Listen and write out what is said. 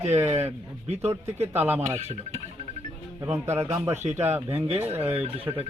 যে ভিতর থেকে তালা মারা ছিল এবং তারা গ্রামবাসী এটা ভেঙে এই বিষয়টাকে।